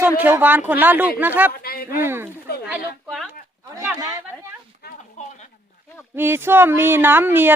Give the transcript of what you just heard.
ส้มเขียวหวานคนละลูกนะครับ มีส้มมีน้ำมี